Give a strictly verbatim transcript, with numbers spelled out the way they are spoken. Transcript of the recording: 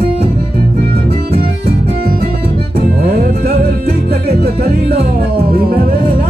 Otra vueltita que esto está lindo. Y me ve.